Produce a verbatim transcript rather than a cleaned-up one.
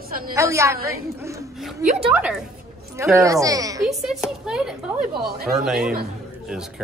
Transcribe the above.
Oh yeah, I agree. You have a daughter. No, he Carol. doesn't. You said she played volleyball. Her name is Carol.